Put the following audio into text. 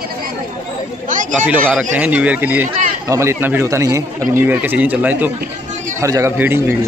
काफ़ी लोग आ रखे हैं न्यू ईयर के लिए। नॉर्मली इतना भीड़ होता नहीं है, अभी न्यू ईयर का सीजन चल रहा है तो हर जगह भीड़ ही भीड़ है।